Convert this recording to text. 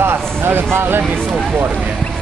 Evo ga Pavle. Nisam u formi.